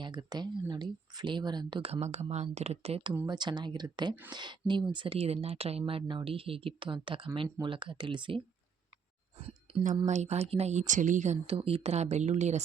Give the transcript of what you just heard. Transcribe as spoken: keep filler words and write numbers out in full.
ಆಗುತ್ತೆ. ನೋಡಿ, ಫ್ಲೇವರ್ ಅಂತೂ ಘಮ ಘಮ ಅಂತಿರುತ್ತೆ, ತುಂಬ ಚೆನ್ನಾಗಿರುತ್ತೆ. ನೀವು ಒಂದ್ಸರಿ ಇದನ್ನು ಟ್ರೈ ಮಾಡಿ ನೋಡಿ, ಹೇಗಿತ್ತು ಅಂತ ಕಮೆಂಟ್ ಮೂಲಕ ತಿಳಿಸಿ. ನಮ್ಮ ಇವಾಗಿನ ಈ ಚಳಿಗಂತೂ ಈ ಥರ ಬೆಳ್ಳುಳ್ಳಿ ರಸ.